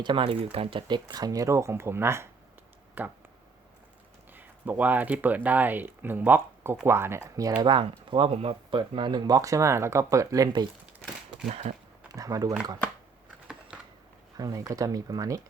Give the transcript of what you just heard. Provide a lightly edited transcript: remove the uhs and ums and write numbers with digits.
จะมารีวิวการจัด deck คังเงโร่ของผมนะ กับ บอกว่าที่เปิดได้1บล็อกกว่าๆเนี่ยมีอะไรบ้าง เพราะว่าผมมาเปิดมา1บล็อกใช่ไหมแล้วก็เปิดเล่นไปอีกนะฮะมาดูกันก่อน ข้างในก็จะมีประมาณนี้